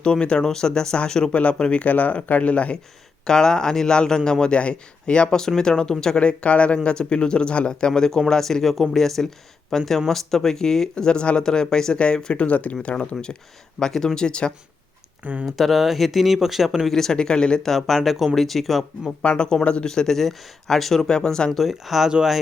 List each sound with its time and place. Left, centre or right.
0.0 s a man's voice: centre
3.2 s a man's voice: centre
15.2 s speech: right
15.4 s speech: centre
16.9 s a man's voice: centre
17.7 s speech: centre
19.2 s a man's voice: centre
21.6 s speech: centre